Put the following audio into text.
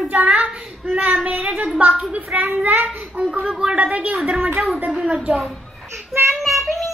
जाना। मैं मेरे जो बाकी भी फ्रेंड्स हैं उनको भी बोल रहा था कि उधर मत जाओ, उधर भी मत जाओ। मैम मैं भी नहीं।